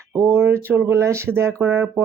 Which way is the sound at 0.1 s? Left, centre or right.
Right.